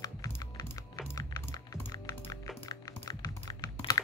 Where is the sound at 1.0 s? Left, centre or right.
Centre.